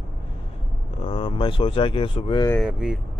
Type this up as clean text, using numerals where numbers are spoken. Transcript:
मैं सोचा कि सुबह अभी।